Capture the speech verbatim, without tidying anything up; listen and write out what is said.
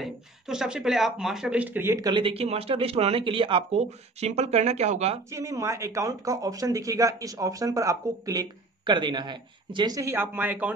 तो सबसे पहले आप master list create कर ले। देखिए मास्टर लिस्ट बनाने के लिए आपको सिंपल करना क्या होगा, नीचे में my account का ऑप्शन दिखेगा, इस ऑप्शन पर आपको क्लिक कर देना है। जैसे ही आप my account